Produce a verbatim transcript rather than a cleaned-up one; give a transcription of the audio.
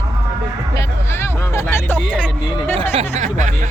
แบบอ้าว ลายเล่นดีเล่นดีเลยที่บอกดี.